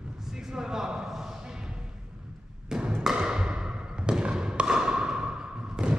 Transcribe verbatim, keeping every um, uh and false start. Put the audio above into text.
Six five one.